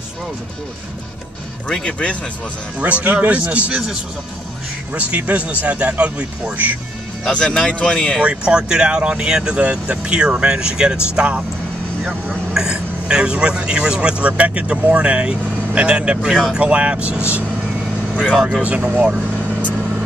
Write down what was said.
Swear it was a Porsche. Ricky Business wasn't a Porsche. Risky Business. Risky Business was a Porsche. Risky Business had that ugly Porsche. That's a 928. Where he parked it out on the end of the pier, managed to get it stopped. Yep. And he was with Rebecca De Mornay, and then the pier collapses. The car goes in the water.